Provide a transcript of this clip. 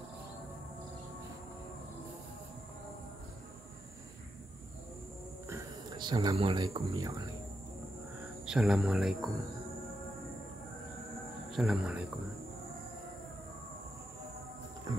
Assalamualaikum ya Ali. Assalamualaikum. Assalamualaikum.